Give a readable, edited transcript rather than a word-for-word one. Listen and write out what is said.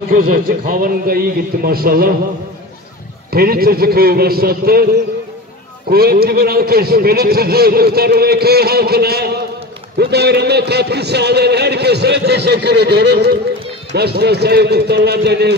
Göz açık, havanın da iyi gitti maşallah. Pelitözü köyü başlattı. Kuvvetli bir alkış Pelitözü muhtarı ve köy halkına, bu bayrama katkı sağlayan herkese teşekkür ediyoruz. Başta Sayın Muhtarlar Derneği.